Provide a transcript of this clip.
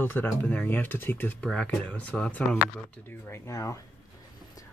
Tilt it up in there, and you have to take this bracket out, so that's what I'm about to do right now.